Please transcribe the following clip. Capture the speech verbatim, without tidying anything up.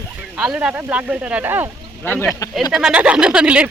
అల్లుడట black belt అట. ఎంతమంది అంతమంది.